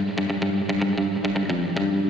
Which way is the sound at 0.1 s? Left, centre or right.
Centre.